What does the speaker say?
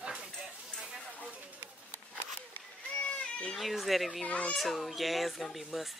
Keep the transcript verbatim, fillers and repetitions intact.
You use that if you want to. Your ass gonna be musty.